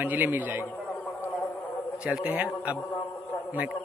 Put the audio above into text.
मंजिलें मिल जाएगी। चलते हैं अब मैं।